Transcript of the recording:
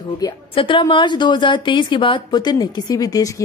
हो गया। 17 मार्च 2023 के बाद पुतिन ने किसी भी देश की।